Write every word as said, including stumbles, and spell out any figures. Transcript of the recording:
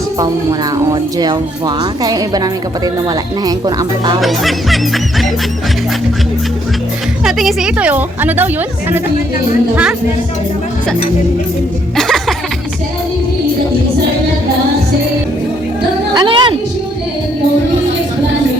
Ampaw muna, o, diba? Kaya yung iba namin kapatid na wala, inahayan ko na ampaw. Natingin si ito, yo. Ano daw yun? Ano daw? Ha? Sa- ano yan?